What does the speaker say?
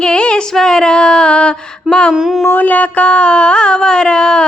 మమ్ముల కావరా.